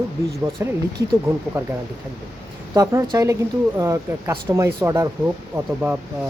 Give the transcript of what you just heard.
20 বছরের লিখিত ঘুণ পোকার গ্যারান্টি থাকবে। তো আপনারা চাইলে কিন্তু কাস্টমাইজ অর্ডার হোক অথবা